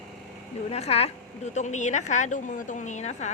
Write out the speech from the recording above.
ดูนะคะ ดูตรงนี้นะคะ ดูมือตรงนี้นะคะ